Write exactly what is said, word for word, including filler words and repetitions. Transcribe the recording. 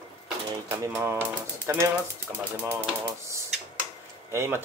えー、炒めます。炒めますっていうか混ぜます。えー、今。